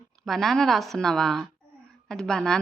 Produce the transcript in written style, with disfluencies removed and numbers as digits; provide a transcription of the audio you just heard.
Banana రాస్తున్నావా? అది banana.